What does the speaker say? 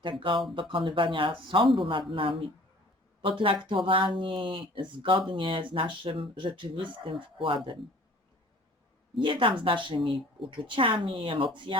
Tego dokonywania sądu nad nami, potraktowani zgodnie z naszym rzeczywistym wkładem. Nie tam z naszymi uczuciami, emocjami.